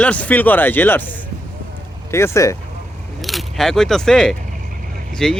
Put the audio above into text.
Jealous feel করায়, jealous, ঠিক আছে? হ্যাঁ কইতাছে যে।